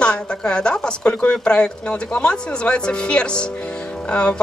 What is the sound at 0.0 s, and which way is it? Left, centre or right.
A woman's voice, centre.